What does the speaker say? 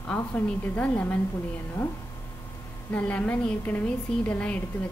Of பண்ணிட்டு தான் lemon புளியணும். நான் லெமன் ஏற்கனவே சீடெல்லாம் எடுத்து.